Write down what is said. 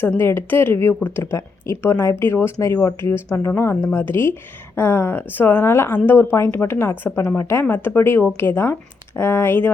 வந்து எடுத்து ரிவ்யூ கொடுத்துருப்பேன். இப்போ நான் எப்படி rosemary water use பண்ணுறேனோ அந்த மாதிரி. ஸோ அதனால் அந்த ஒரு பாயிண்ட் மட்டும் நான் அக்செப்ட் பண்ண மாட்டேன். மற்றபடி ஓகே தான். இது.